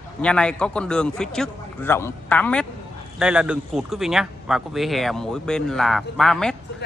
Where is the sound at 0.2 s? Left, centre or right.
Centre.